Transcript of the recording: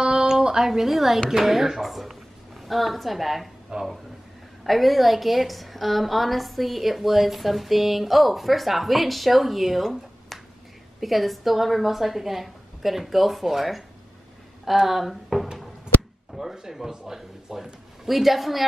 I really like it. Where'd you get your chocolate? It's my bag. Oh, okay. I really like it. Honestly, it was something. Oh, first off, we didn't show you because it's the one we're most likely gonna go for. Why are we saying most likely? It's like we definitely are.